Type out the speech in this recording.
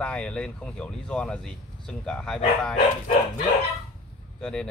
Tai lên không hiểu lý do là gì, sưng cả hai bên tai bị phù nước. Cho nên.